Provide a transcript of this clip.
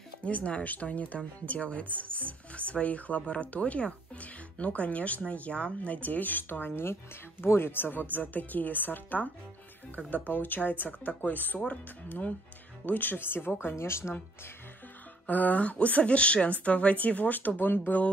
Не знаю, что они там делают в своих лабораториях, но, конечно, я надеюсь, что они борются вот за такие сорта. Когда получается такой сорт, ну, лучше всего, конечно, усовершенствовать его, чтобы он был.